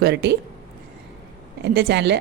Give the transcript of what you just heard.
പുരട്ടി. എന്റെ ചാനൽ.